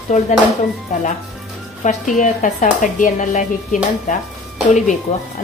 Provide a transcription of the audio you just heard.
ತೊಳೆದ ನಂತರ ಉಂಟಲ್ಲ, ಫಸ್ಟಿಗೆ ಕಸ ಕಡ್ಡಿಯನ್ನೆಲ್ಲ ಹೆಕ್ಕಿ ನಂತರ ತೊಳಿಬೇಕು.